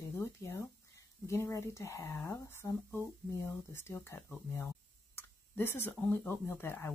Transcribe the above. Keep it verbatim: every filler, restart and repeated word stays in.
Daily with Yo. I'm getting ready to have some oatmeal, the steel cut oatmeal. This is the only oatmeal that I